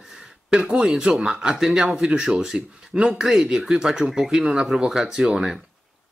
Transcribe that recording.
Per cui, insomma, attendiamo fiduciosi. Non credi, e qui faccio un pochino una provocazione,